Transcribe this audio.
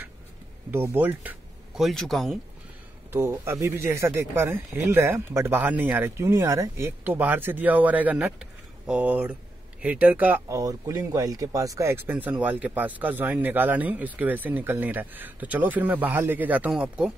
दो बोल्ट खोल चुका हूँ। तो अभी भी जैसा देख पा रहे हैं हिल रहा है, बट बाहर नहीं आ रहा है। क्यों नहीं आ रहा है? एक तो बाहर से दिया हुआ रहेगा नट, और हीटर का और कूलिंग कॉइल के पास का एक्सपेंशन वाल के पास का जॉइंट निकाला नहीं, इसकी वजह से निकल नहीं रहा है। तो चलो फिर मैं बाहर लेके जाता हूँ आपको।